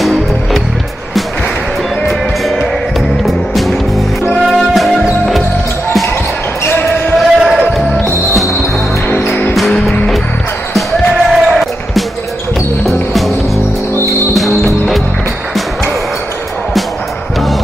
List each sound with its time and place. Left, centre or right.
0.0 s music: centre
2.0 s music: centre
6.6 s basketball bounce: left
7.2 s basketball bounce: centre
9.5 s music: centre
11.1 s basketball bounce: centre
12.8 s music: centre
14.3 s music: centre